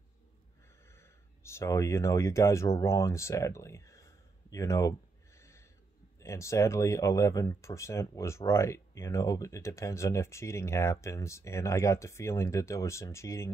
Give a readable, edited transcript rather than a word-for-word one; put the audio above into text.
So, you know, you guys were wrong, sadly. You know, and sadly, 11% was right. You know, it depends on if cheating happens. And I got the feeling that there was some cheating.